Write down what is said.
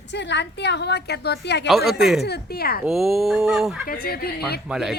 ชื่อร้านเตี้ยเพราะว่าแกตัวเตี้ยแก เอา เลย เอาติ ตั้งชื่อเตี้ย โอ้ แกชื่อพี่นิด มาเลย